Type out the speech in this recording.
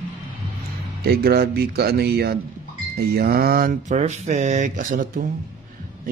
Kay grabe ka ano yan. Ayan, perfect. Asa na to?